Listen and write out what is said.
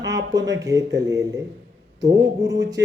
आपण घेतलेले तो गुरुचे.